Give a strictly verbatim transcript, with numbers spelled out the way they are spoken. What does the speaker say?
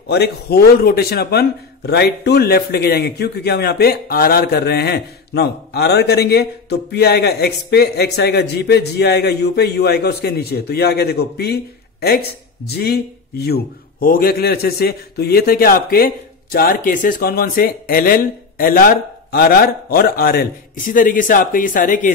और एक whole rotation upon right to left लेके जाएंगे। क्यों? क्योंकि हम यहाँ पे आर आर कर रहे हैं। Now are are करेंगे तो पी आएगा एक्स पे, एक्स आएगा जी पे, जी आएगा यू पे, यू आएगा उसके नीचे। तो ये आ गया देखो P x ji you. हो गया क्लियर अच्छे से। तो ये थे क्या आपके चार केसेस, कौन कौन से, L L, L R, R R और आर एल। इसी तरीके से आपके ये सारे केस।